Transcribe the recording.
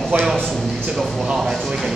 会用属于这个符号来做一个。